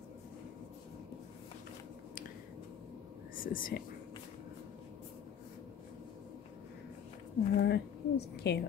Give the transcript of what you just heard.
This is him. He's cute.